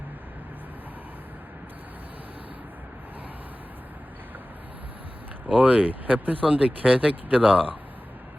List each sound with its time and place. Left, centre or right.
5.5 s speech: right